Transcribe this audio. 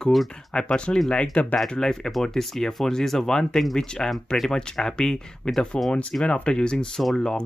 good. I personally like the battery life about these earphones. This is the one thing which I am pretty much happy with the phones even after using so long.